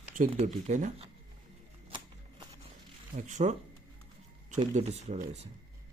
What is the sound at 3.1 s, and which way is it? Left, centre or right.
Speech, right.